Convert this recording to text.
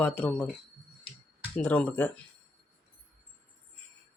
Bathroom இந்த ரூமுக்கு.